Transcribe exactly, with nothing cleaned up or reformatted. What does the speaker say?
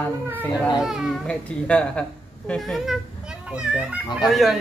Viral di media. Kondang. Oh iya.